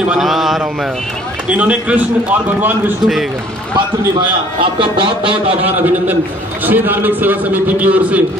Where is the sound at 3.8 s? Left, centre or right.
Right.